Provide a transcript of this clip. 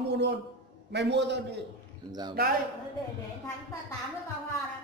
Mua luôn. Mày mua tao đi. Dạ. Đây. Để thắng 8 với bao hoa.